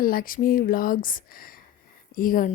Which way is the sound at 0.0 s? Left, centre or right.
Left.